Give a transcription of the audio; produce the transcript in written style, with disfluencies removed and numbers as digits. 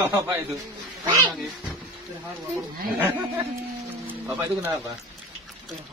Bapak itu? Nangis. Bapak itu kenapa?